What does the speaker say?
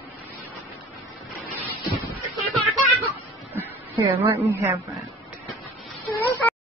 Here, let me have that.